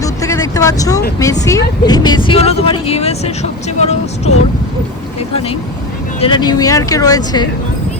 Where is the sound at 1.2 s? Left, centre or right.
Centre.